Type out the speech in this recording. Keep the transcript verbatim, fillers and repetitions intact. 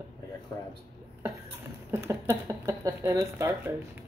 I got crabs. And a starfish.